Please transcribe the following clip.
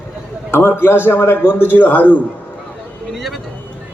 আমার ক্লাসে আমার এক বন্ধু ছিল হারু।